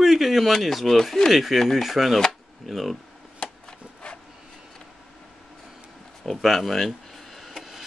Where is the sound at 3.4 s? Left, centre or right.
Left.